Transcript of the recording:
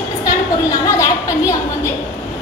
சீப்பஸ்டான பொருள்னாலும் அதை ஆட் பண்ணி அவங்க வந்து.